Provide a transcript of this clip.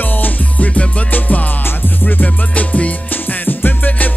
Y'all remember the vibe, remember the beat, and remember.